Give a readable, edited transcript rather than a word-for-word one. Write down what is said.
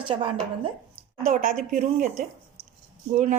भांड्यामध्ये अर्धवट आधी फिरून घेते. गूळ.